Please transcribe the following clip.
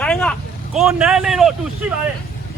ကိုင်းကကိုနန်းလေးတို့အတူရှိပါတယ်။